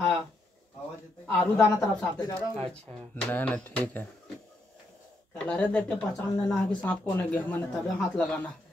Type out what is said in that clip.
हाँ, आरू दाना तरफ से आते हैं। अच्छा। नहीं नहीं, ठीक है। कलरे देख के पहचान लेना है कि सांप कौन है, मैंने तबे हाथ लगाना।